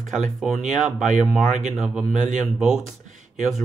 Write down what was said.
California by a margin of a million votes. He was